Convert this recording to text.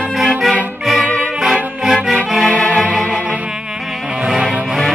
(no speech)